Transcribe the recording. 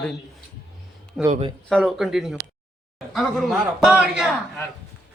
જો ભાઈ, ચાલો કન્ટિન્યુ. હાલો કરું.